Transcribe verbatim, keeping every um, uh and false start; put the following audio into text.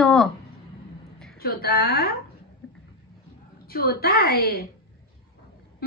हो। छोटा छोटा है।